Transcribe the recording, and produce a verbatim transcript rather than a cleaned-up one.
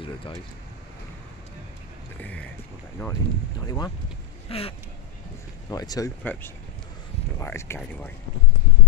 The days. Yeah, what about nineteen ninety-one? ninety-two, perhaps. Right, let's go anyway.